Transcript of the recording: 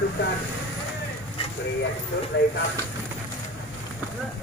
ทุกท่าน เปลี่ยนชุดเลยครับ